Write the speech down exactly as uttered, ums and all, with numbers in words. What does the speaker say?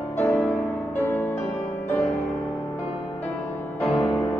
(no speech)